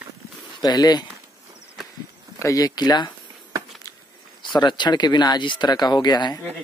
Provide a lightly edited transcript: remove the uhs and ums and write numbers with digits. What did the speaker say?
पहले का ये किला संरक्षण के बिना आज इस तरह का हो गया है।